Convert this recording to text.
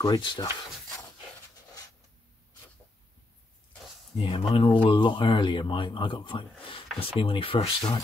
Great stuff. Yeah, mine are all a lot earlier. I got like, must have been when he first started.